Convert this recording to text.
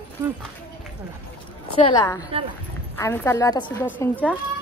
चला, आम्ही चाललो आता सुदर्शनच्या.